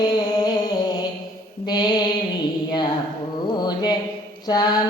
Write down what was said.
ದೇವಿಯ ಪೂಜೆ.